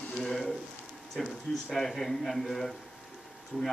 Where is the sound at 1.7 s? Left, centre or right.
Centre.